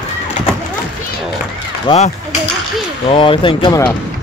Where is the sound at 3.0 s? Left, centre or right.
Left.